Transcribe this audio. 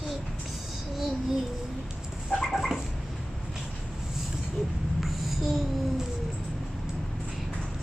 P. P.